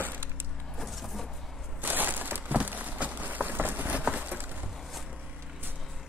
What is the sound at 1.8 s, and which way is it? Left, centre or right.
Crushing, right.